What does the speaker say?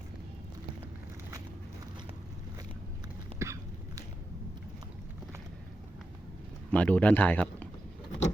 มาดูด้านท้ายครับ